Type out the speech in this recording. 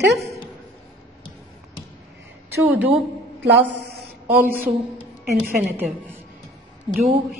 To do plus also infinitive. Do.